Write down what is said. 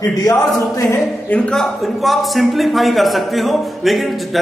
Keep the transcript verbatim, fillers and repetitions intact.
कि डीआरस होते हैं, इनका इनको आप सिंप्लीफाई कर सकते हो, लेकिन।